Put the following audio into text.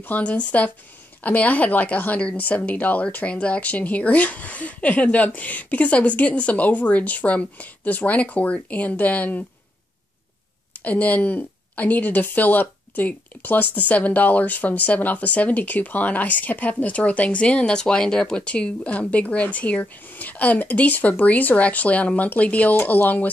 Coupons and stuff. I mean, I had like a $170 transaction here. And because I was getting some overage from this Rhinocort, and then I needed to fill up the plus the $7 from 7 off of 70 coupon. I kept having to throw things in. That's why I ended up with two Big Reds here. These Febreze are actually on a monthly deal along with